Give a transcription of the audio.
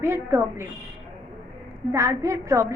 নার্ভের প্রবলেম।